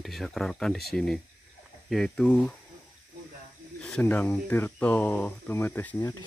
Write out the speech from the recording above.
Disakralkan di sini, yaitu Sendang Tirto Tumetesnya di